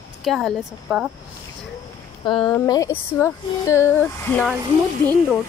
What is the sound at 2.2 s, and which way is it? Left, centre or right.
Speech, centre.